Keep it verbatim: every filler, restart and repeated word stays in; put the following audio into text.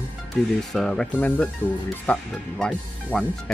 It is uh, recommended to restart the device once.